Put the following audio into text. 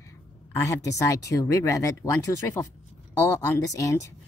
I have decided to re-rivet 1, 2, 3, 4 all on this end.